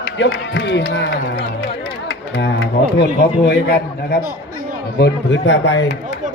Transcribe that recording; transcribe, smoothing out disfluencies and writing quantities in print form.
ยกที่5ขอโทษขอโพยกันนะครับ บนผืนผ้าใบ